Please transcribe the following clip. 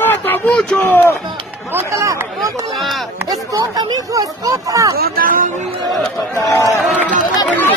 ¡Cota mucho! ¡Cótala! ¡Cótala! ¡Es cota, mijo! ¡Es cota!